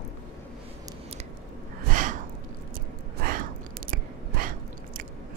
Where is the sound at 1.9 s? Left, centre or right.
Right.